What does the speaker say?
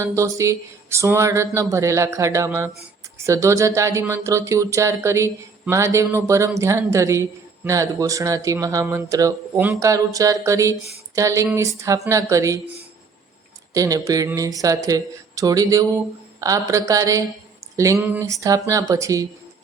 સંતોષી સુવર્ણરત્ન ભરેલા ખાડામાં સદ્યોજાત આદિ મંત્રોથી ઉચ્ચાર કરી મહાદેવનું પરમ ધ્યાન ધરી નાદ ઘોષણાથી મહામંત્ર ઓમકાર ઉચ્ચાર કરી ત્યાં લિંગની સ્થાપના કરી તેને પીળની સાથે જોડી દેવું. આ પ્રકારે લિંગની સ્થાપના પછી.